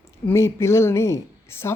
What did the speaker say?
మీ పిల్లల్ని.